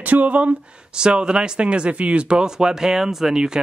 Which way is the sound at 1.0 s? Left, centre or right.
Right.